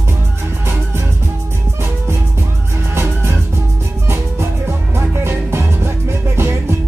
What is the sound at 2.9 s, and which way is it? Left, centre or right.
Music, right.